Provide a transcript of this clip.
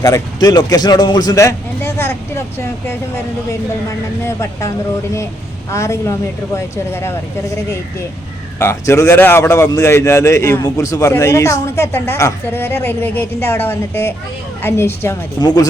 Correct location അവിടെ ഉമ്മുകുൽസിന്റെ? എന്റെ correct location വരുന്നത് പെരിന്തൽമണ്ണെന്ന് പട്ടാമ്പി റോഡിന് 6 കിലോമീറ്റർ പോയ ചെറുകര പറയും, ചെറുകര ഗേറ്റ്. ചെറുകര അവിടെ വന്നു കഴിഞ്ഞാൽ ഈ ഉമ്മുകുൽസ് പറഞ്ഞ ഈ ടൗണിൽ എത്തണ്ട, ചെറുകര റെയിൽവേ ഗേറ്റിന്റെ അവിടെ വന്നിട്ട് അന്വേഷിച്ചാൽ മതി. ഉമ്മുകുൽസ്.